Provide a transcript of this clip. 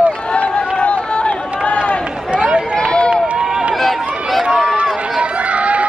Relax, relax.